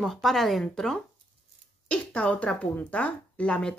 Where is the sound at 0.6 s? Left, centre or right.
Centre.